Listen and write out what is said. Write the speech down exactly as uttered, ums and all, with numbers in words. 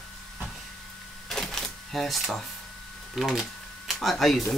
Hair stuff. Blonde. I, I use them.